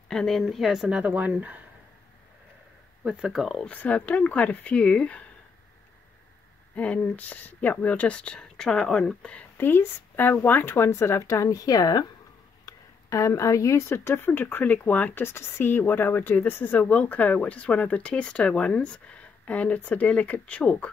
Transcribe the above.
And then here's another one with the gold. So I've done quite a few, and yeah, we'll just try on. These white ones that I've done here, I used a different acrylic white just to see what I would do. This is a Wilko, which is one of the tester ones, and it's a delicate chalk.